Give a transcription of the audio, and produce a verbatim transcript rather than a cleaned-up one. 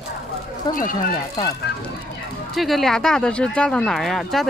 三块钱俩大的。这个俩大的是扎到哪儿呀？扎。